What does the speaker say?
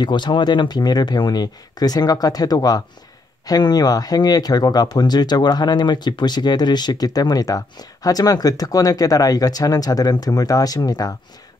성화되는 비밀을 배우니 그 생각과 태도가 행위와 행위의 결과가 본질적으로 하나님을 기쁘시게 해드릴 수 있기 때문이다. 하지만 그 특권을 깨달아 이같이 하는 자들은 드물다 하십니다.